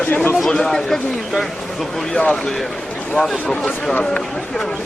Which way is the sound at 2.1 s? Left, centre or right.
Centre.